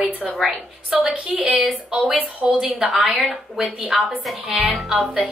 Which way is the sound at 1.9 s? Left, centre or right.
Right.